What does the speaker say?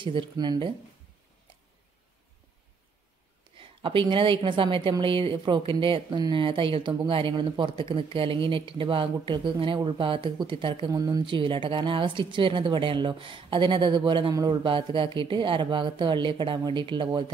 ചെയ്തെടുക്കുന്നുണ്ട്. അപ്പോൾ ഇങ്ങനെ തയ്ക്കുന്ന സമയത്ത് നമ്മൾ ഈ ഫ്രോക്കിന്റെ തയ്യൽ തുമ്പും കാര്യങ്ങളൊന്നും പുറത്തേക്ക് നിൽക്കുക, അല്ലെങ്കിൽ നെറ്റിന്റെ ഭാഗം കുട്ടികൾക്ക് ഇങ്ങനെ ഉൾഭാഗത്തേക്ക് കുത്തിത്തിറക്കൊന്നും ചെയ്യില്ല കേട്ടോ. കാരണം ആ സ്റ്റിച്ച് വരുന്നത് ഇവിടെയാണല്ലോ. അതിനത് അതുപോലെ നമ്മൾ ഉൾഭാഗത്തേക്ക് ആക്കിയിട്ട് അരഭാഗത്ത് വള്ളിയൊക്കെ ഇടാൻ വേണ്ടിയിട്ടുള്ള പോലെ.